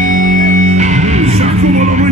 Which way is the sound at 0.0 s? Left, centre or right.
Right.